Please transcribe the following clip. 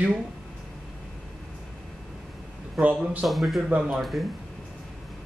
The problem submitted by Martin.